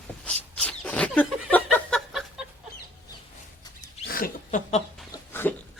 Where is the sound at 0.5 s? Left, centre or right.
Centre.